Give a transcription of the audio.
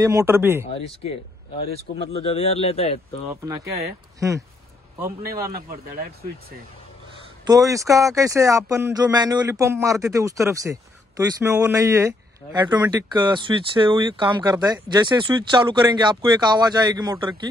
ये मोटर भी है। और इसको मतलब जब एयर लेता है तो अपना क्या है, पंप नहीं मारना पड़ता, डायरेक्ट स्विच से। तो इसका कैसे, अपन जो मैन्युअली पंप मारते थे उस तरफ से, तो इसमें वो नहीं है, ऑटोमेटिक स्विच से वो ये काम करता है। जैसे स्विच चालू करेंगे, आपको एक आवाज आएगी मोटर की।